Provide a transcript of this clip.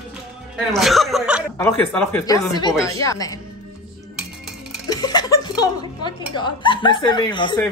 Anyway. A lahko jaz, preden mi poveš? Ja, ne. Oh my fucking god. Ne, saj vem, no, saj.